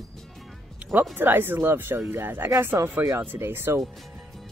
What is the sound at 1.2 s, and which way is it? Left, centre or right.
Speech, right.